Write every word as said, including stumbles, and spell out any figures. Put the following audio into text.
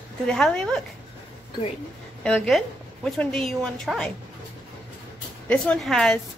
Do they, how do they look? Green. They look good? Which one do you want to try? This one has